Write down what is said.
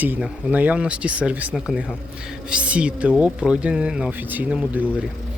В наявності сервісна книга. Всі ТО пройдені на офіційному дилері.